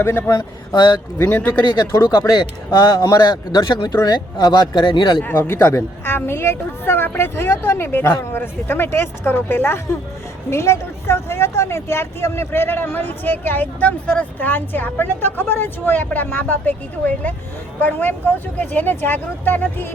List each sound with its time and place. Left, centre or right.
0.0 s a woman's voice: left
0.7 s speech: left
1.2 s speech: left
1.6 s speech: left
5.2 s a woman's voice: left